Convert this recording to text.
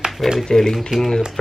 ไม่ได้เจอลิงก์ทิ้ง